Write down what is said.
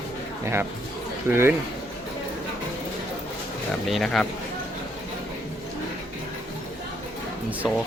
นะครับ พื้น แบบนี้นะครับ โซ